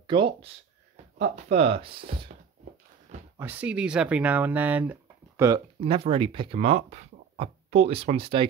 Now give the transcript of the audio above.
Got. Up first, I see these every now and then, but never really pick them up. I bought this one today.